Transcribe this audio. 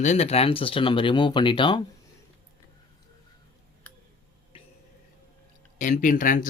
இந்த டிரான்சிஸ்டர் நம்ம ரிமூவ் பண்ணிட்டோம். NPN.